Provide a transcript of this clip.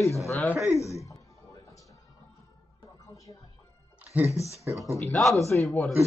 Bruh. Crazy. Hinata seemed want to.